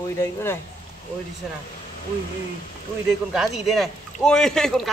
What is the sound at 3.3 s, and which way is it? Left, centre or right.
Speech, centre.